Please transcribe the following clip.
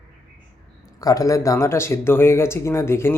কাঁঠালের দানাটা সেদ্ধ হয়ে গেছে কিনা দেখে।